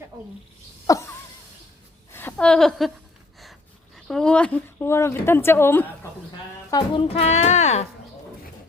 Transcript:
ชะอม เออ อ้วนอ้วนมันเป็นต้นชะอม ขอบคุณครับ ขอบคุณค่ะ